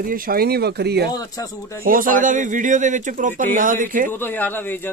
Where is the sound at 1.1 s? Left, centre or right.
Centre.